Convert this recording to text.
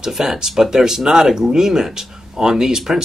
Defense. But there's not agreement on these principles.